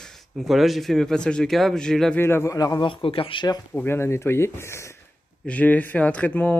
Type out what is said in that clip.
Donc voilà, j'ai fait mes passages de câble, j'ai lavé la remorque au Karcher pour bien la nettoyer. J'ai fait un traitement.